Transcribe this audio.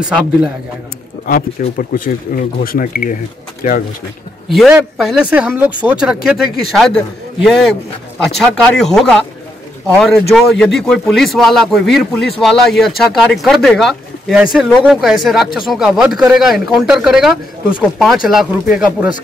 इंसाफ दिलाया जाएगा। आपके ऊपर कुछ घोषणा किए हैं, क्या घोषणा की? ये पहले से हम लोग सोच रखे थे कि शायद ये अच्छा कार्य होगा और जो यदि कोई पुलिस वाला, कोई वीर पुलिस वाला ये अच्छा कार्य कर देगा, या ऐसे लोगों का, ऐसे राक्षसों का वध करेगा, एनकाउंटर करेगा, तो उसको 5 लाख रुपए का पुरस्कार।